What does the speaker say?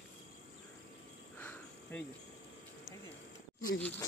ହେଇଛି।